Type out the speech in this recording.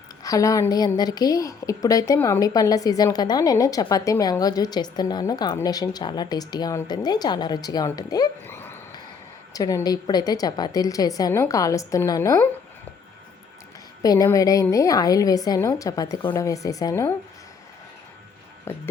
Hello అండి అందరికీ. ఇప్పుడైతే మామిడి పండ్ల సీజన్ కదా, నేను చపాతీ మ్యాంగో జ్యూస్ చేస్తున్నాను. కాంబినేషన్ చాలా టేస్టీగా ఉంటుంది, చాలా రుచిగా ఉంటుంది. చూడండి, ఇప్పుడైతే చపాతీలు చేశాను, కాలుస్తున్నాను. పెనం వేడైంది, ఆయిల్ వేసాను, చపాతీ కూడా వేసేసాను.